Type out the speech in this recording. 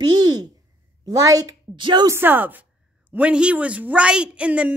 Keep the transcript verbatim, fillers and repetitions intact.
Be like Joseph when he was right in the